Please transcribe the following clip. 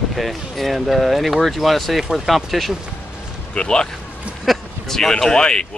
Okay, and any words you want to say for the competition? Good luck. See you in Hawaii.